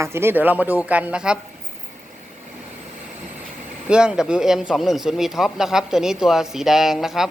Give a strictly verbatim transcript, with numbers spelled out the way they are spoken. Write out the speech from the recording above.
ทีนี้เดี๋ยวเรามาดูกันนะครับ เครื่อง ดับเบิลยู เอ็ม สองหนึ่งศูนย์ วี Top นะครับ ตัวนี้ตัวสีแดงนะครับ